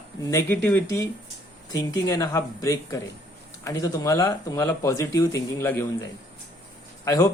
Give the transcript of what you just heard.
Negativity thinking आहे ना, हा ब्रेक करेल आणि तो तुम्हाला पॉझिटिव्ह थिंकिंगला घेऊन जाईल. I hope.